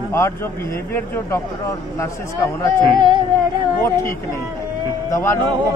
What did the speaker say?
और जो बिहेवियर जो डॉक्टर और नर्सेस का होना चाहिए वो ठीक नहीं है। दवा लोगों को।